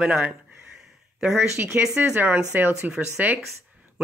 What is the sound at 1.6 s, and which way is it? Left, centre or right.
Speech, centre.